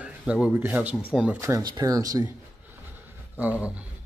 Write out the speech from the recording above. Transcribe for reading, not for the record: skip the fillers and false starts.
That way we could have some form of transparency.